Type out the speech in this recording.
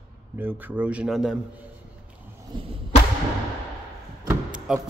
No corrosion on them. Up